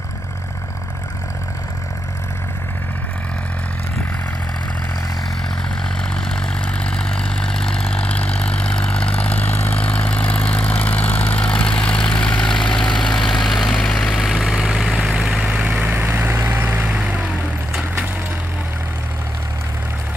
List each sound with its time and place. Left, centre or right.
6.1 s vehicle: centre
12.4 s vehicle: centre
14.2 s vehicle: centre; by 16.1 s right
16.1 s vehicle: right
16.8 s vehicle: centre